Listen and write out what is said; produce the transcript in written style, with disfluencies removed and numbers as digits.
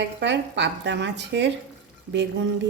একবার পাবদা মাছের বেগুন দিয়ে।